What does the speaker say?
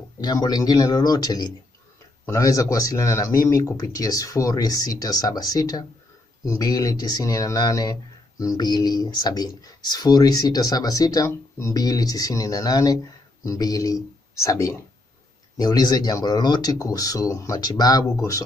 Jambo lingine lolote lile, unaweza kuwasiliana na mimi kupitia 0676 298 270, 0676 298 270. Niulize jambo lolote kuhusu matibabu, kuhusu.